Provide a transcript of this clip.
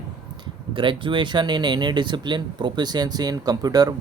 Graduation in any discipline, proficiency in computer.